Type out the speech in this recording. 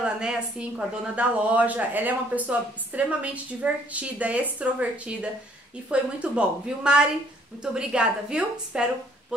né, assim, com a dona da loja. Ela é uma pessoa extremamente divertida, extrovertida e foi muito bom, viu, Mari? Muito obrigada, viu? Espero